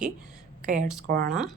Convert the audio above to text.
ಕೈ ಆಡಿಸ್ಕೊಳ್ಳೋಣ.